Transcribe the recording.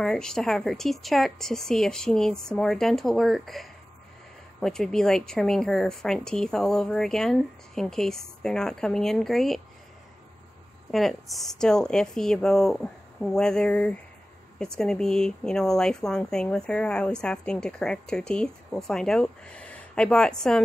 March to have her teeth checked to see if she needs some more dental work, which would be like trimming her front teeth all over again in case they're not coming in great. And it's still iffy about whether it's going to be, you know, a lifelong thing with her. I always having to correct her teeth. We'll find out. I bought some